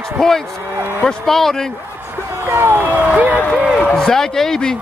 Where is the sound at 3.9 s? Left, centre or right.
Centre.